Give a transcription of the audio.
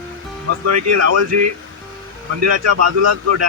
मस्तपैकी रावलजी मंदिराच्या बाजूलाच जो डॅम.